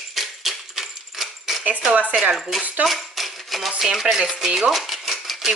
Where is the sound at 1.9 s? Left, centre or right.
Right.